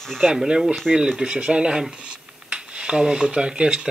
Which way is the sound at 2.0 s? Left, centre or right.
Right.